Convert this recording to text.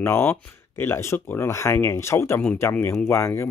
Nó cái lãi suất của nó là 2.600% ngày hôm qua các.